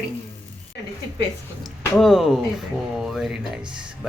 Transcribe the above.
అండి, తిప్పేసుకుందాం. ఓ, very nice.